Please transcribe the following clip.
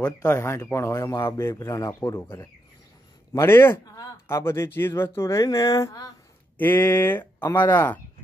વધતા 60 પણ હોય એમાં આ બે જણા પૂરું કરે. મળી આ બધી ચીજ વસ્તુ રહી ને એ અમારા.